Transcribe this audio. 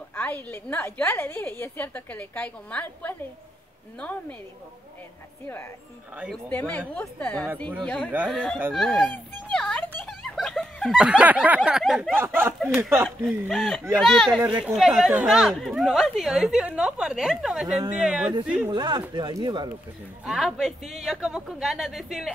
Ay, no, yo le dije, y es cierto que le caigo mal, pues le no, me dijo, él así va, así. Ay, usted me gusta, con la así, curiosidad de saber. Ay, señor, dije. Y así te le recostaste a él. No, si yo decía, no, por dentro me sentía vos así. Disimulaste, ahí va lo que sentí. Ah, pues sí, yo como con ganas de decirle,